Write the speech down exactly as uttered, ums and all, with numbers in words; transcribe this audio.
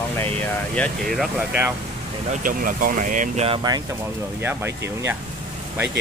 Con này giá trị rất là cao. Thì nói chung là con này em bán cho mọi người giá bảy triệu nha. bảy triệu.